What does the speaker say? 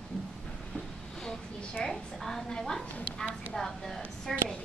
Cool t-shirts. I wanted to ask about the survey that